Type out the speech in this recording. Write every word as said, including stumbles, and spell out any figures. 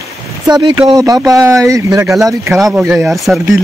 सभी को bye bye. मेरा गला भी खराब हो गया यार, सर्दी।